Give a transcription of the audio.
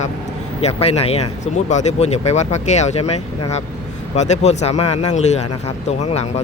อยากไปไหนอ่ะสมมุติบ่าวเตพลอยากไปวัดพระแก้วใช่ไหมนะครับบ่าวเตพลสามารถนั่งเรือนะครับ ตรงข้างหลังบ่าว